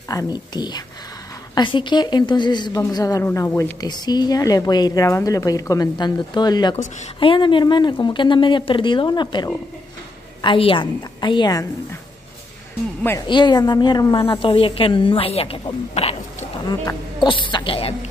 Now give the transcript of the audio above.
A mi tía. Así que entonces vamos a dar una vueltecilla. Les voy a ir grabando, les voy a ir comentando toda la cosa. Ahí anda mi hermana, como que anda media perdidona, pero ahí anda, ahí anda. Bueno, y ahí anda mi hermana todavía que no haya que comprar. Es que tanta cosa que hay aquí.